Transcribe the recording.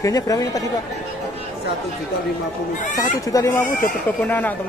Harganya berapa ini tadi, Pak? 1.050.000. 1.050.000 dapat babon anak, teman.